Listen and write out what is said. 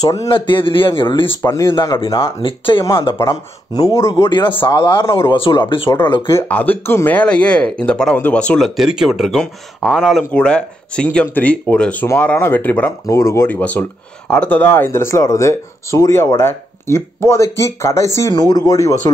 சொன்ன தேதியிலேயே அவங்க ரிலீஸ் பண்ணியிருந்தாங்க அப்படின்னா நிச்சயமாக அந்த படம் 100 கோடியெல்லாம் சாதாரண ஒரு வசூல் அப்படின்னு சொல்கிற அளவுக்கு அதுக்கு மேலேயே இந்த படம் வந்து வசூலில் தெறிக்க விட்டுருக்கும். ஆனாலும் கூட சிங்கம் 3 ஒரு சுமாரான வெற்றி படம், 100 கோடி வசூல். அடுத்ததாக இந்த லிஸ்ட்டில் வர்றது சூர்யாவோட இப்போதைக்கு கடைசி 100 கோடி வசூல்.